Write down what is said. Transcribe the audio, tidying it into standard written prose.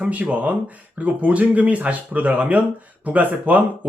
30원, 그리고 보증금이 40% 들어가면 부가세 포함